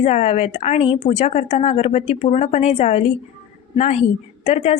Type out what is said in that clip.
जाळाव्यात आणि पूजा करताना अगरबत्ती पूर्णपणे जाळली नाही तर त्या.